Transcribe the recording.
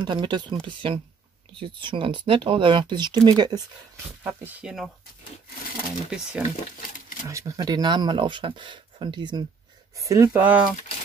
Damit das so ein bisschen, das sieht schon ganz nett aus, aber noch ein bisschen stimmiger ist, habe ich hier noch ein bisschen, ach, ich muss mal den Namen mal aufschreiben, von diesem Silber.